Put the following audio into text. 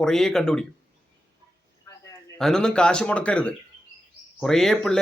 കുറേ കണ്ടുപിടിക്കും. അതിനൊന്നും കാശ് മുടക്കരുത്. കുറേ പിള്ളേർ.